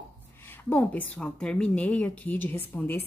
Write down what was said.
Bom, pessoal, terminei aqui de responder.